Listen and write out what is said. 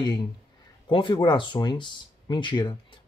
em configurações, mentira.